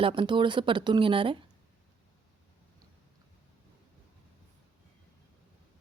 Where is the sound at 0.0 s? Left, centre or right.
Centre.